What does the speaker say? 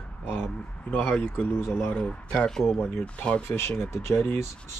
You know how you could lose a lot of tackle when you're tog fishing at the jetties?